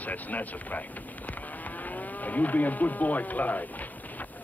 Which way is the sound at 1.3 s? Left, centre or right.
Left.